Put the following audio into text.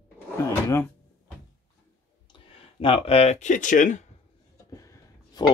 There you go. Now, kitchen for